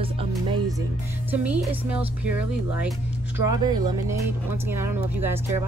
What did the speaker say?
Amazing. To me, it smells purely like strawberry lemonade. Once again, I don't know if you guys care about